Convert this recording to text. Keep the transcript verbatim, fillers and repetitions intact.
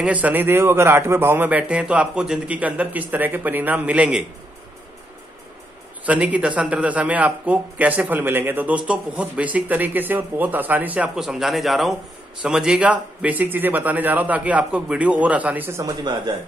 शनिदेव अगर आठवें भाव में बैठे हैं तो आपको जिंदगी के अंदर किस तरह के परिणाम मिलेंगे, शनि की दशा अंतर्दशा में आपको कैसे फल मिलेंगे। तो दोस्तों बहुत बेसिक तरीके से और बहुत आसानी से आपको समझाने जा रहा हूं, समझिएगा, बेसिक चीजें बताने जा रहा हूं ताकि आपको वीडियो और आसानी से समझ में आ जाए।